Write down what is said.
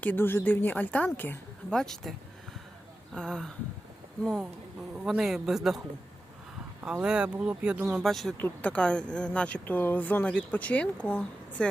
Такі дуже дивні альтанки, бачите? Ну, вони без даху. Але було б, я думаю, бачите, тут така начебто зона відпочинку. Це